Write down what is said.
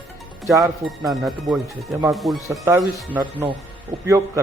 4 ફૂટના nut bolt છે. તેમાં કુલ 27 નટનો ઉપયોગ.